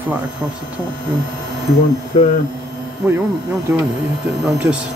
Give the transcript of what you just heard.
Flat across the top. Yeah. You want? Well, you're doing it. I'm just.